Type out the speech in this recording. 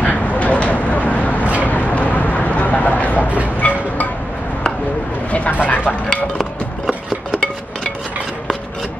ให้ตำปลาร้าก่อนนะ